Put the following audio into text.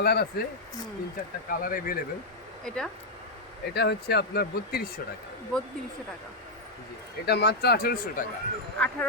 Colour আছে, তিন চারটা কালার অ্যাভেলেবেল। এটা? এটা হচ্ছে আপনার 3200 টাকা। 3200 টাকা। জি, এটা মাত্র 1800 টাকা। 18।